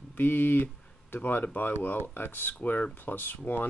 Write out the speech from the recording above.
b divided by, well, x squared plus 1.